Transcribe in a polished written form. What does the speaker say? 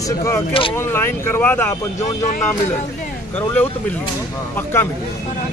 से कह के ऑनलाइन करवा दा अपन जोन जोन ना मिले करौले हो तो मिली, पक्का मिली।